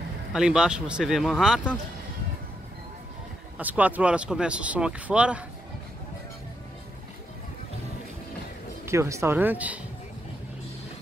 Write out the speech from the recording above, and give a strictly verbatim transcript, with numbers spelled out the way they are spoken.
Ali embaixo você vê Manhattan. Às quatro horas começa o som aqui fora. Aqui é o restaurante.